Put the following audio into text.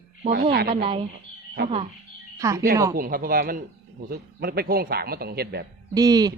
บ่แพงปานใด ครับ เนาะค่ะ ค่ะ ถึงแพง พี่น้อง ก็คุ้มครับเพราะว่ามันรู้สึกมันเป็นโครงสร้างมันต้องเฮ็ดแบบ ดี